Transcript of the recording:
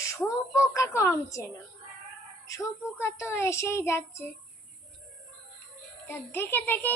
শুঁয়োপোকা কমছে না, শুঁয়োপোকা তো এসেই যাচ্ছে। তা দেখে দেখে।